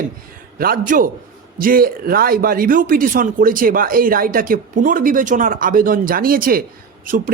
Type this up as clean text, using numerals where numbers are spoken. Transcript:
রাজ্য যে রায় বা রিভিউ পিটিশন করেছে বা এই রায়টাকে পুনর্বিবেচনার আবেদন জানিয়েছে। সুপ্রিম।